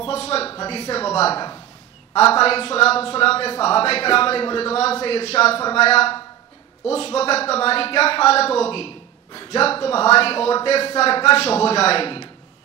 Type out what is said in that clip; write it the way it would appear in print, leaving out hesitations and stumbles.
मुफस्सल हदीस मुबारक। आका अलैहिस्सलाम ने सहाबा कराम अलैहिम रिज़वान से इरशाद फरमाया, उस वक़्त तुम्हारी क्या हालत होगी जब तुम्हारी औरतें सरकश हो जाएंगी।